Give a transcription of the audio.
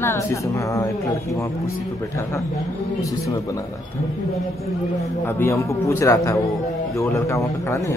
उसी समय हाँ, एक लड़की वहाँ कुर्सी पे बैठा था, उसी समय बना रहा था। अभी हमको पूछ रहा था वो जो लड़का वहाँ पे खड़ा नहीं है।